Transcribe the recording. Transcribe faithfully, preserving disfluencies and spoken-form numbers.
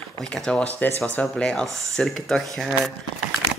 Oh, ik had wel was thuis, was wel blij als Silke toch uh,